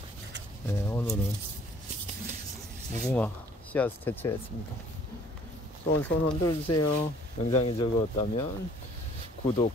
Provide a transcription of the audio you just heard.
네, 오늘은 무궁화 씨앗 채취했습니다. 손 흔들어 주세요. 영상이 즐거웠다면 구독.